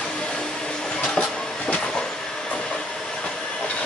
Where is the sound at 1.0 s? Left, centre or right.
Left.